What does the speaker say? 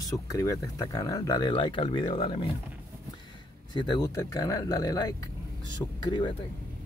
Suscríbete a este canal, dale like al video, dale, mija. Si te gusta el canal, dale like, suscríbete.